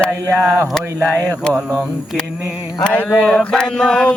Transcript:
যাইয়া হইলায় কলঙ্কিনী। I go কেন।